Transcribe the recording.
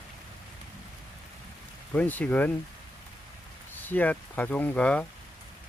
번식은 씨앗 파종과